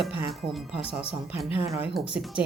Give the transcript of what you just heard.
ภาคม พ.ศ. 2567